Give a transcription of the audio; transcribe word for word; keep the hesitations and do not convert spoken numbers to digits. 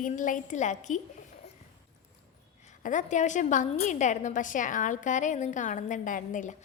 ലൈറ്റിലാക്കി. അത് അത്യാവശ്യം ഭംഗിയുണ്ടായിരുന്നു, പക്ഷേ ആൾക്കാരെ ഒന്നും കാണുന്നുണ്ടായിരുന്നില്ല.